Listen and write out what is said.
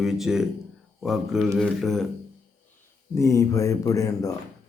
വാക്കുകൾ കേട്ട് നീ ഭയപ്പെടേണ്ട.